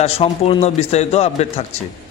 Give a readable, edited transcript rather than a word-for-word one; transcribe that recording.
তার সম্পূর্ণ বিস্তারিত আপডেট থাকছে।